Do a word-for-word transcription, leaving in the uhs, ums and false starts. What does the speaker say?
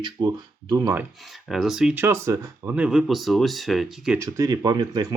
Річку Дунай. Е, За свій час вони випустили ось тільки чотири пам'ятних.